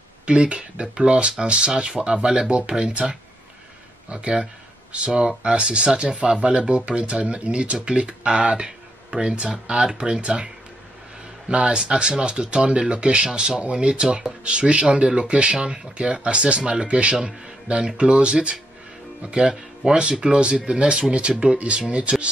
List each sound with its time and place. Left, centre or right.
0.3 s speech: right
11.4 s speech: right
13.6 s speech: right